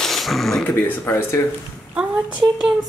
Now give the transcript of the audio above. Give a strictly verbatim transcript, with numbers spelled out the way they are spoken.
Link could be a surprise too. Oh, chickens.